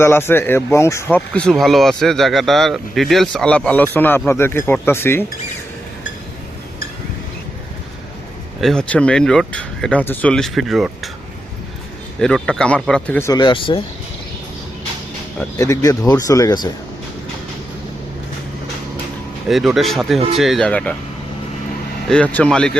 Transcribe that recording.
আছে এবং সব কিছু ভালো আছে। জায়গাটার ডিটেলস আলাপ আলোচনা আপনাদেরকে করতেছি। এই হচ্ছে মেইন রোড, এটা হচ্ছে 40 ফিট রোড। এই রোডটা কামারপাড়া থেকে চলে আসছে, আর এদিক দিয়ে ধোর চলে গেছে। এই রোডের সাথে হচ্ছে এই জায়গাটা। এই হচ্ছে মালিকের।